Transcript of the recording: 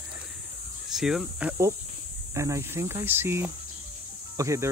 See them? Oh, and I think I see, okay,